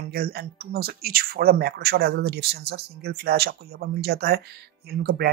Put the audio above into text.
Angle and 2 megapixel each for the macro shot as well the depth sensor. Single flash आपको यहाँ पर मिल जाता है। रियलमी का ब्रांड।